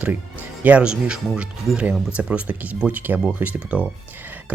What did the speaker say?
3. Я розумію, що ми вже тут виграємо, бо це просто якісь ботики або хтось типу того.